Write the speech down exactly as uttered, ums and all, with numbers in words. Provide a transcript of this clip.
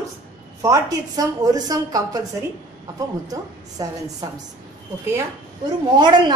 Fortieth some ஒரு some compulsory. அப்போ மொத்தம் செவன் சம்ஸ். ஓகேயா? ஒரு மாடல்.